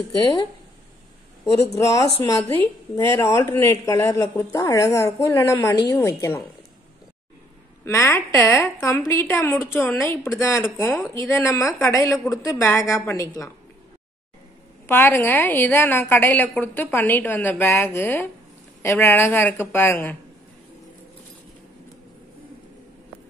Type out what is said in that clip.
ஒரு கிராஸ் மாதிரி வேறு ஆல்டர்னேட் கலரில் கொடுத்தா அழகாக இருக்கும். இல்லைன்னா மணியும் வைக்கலாம். மேட்டை கம்ப்ளீட்டாக முடித்தோடனே இப்படி தான் இருக்கும். இதை நம்ம கடையில் கொடுத்து பேக்காக பண்ணிக்கலாம். பாருங்கள், இதான் நான் கடையில் கொடுத்து பண்ணிட்டு வந்த பேகு. எவ்வளோ அழகாக இருக்குது பாருங்கள்.